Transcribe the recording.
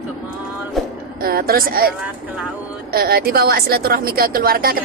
Ke mall, gitu. Terus jalan ke laut. Dibawa silaturahmi ke keluarga.